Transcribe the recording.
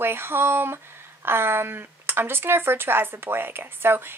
Way Home. I'm just going to refer to it as the boy, I guess. So